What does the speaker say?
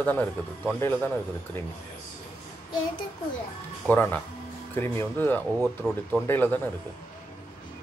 தானே இருக்குது, தொண்டையில் தானே இருக்குது கிருமி. எதுக்குள்ள? கொரோனா கிருமி வந்து ஒவ்வொருத்தருடைய தொண்டையில் தானே இருக்குது.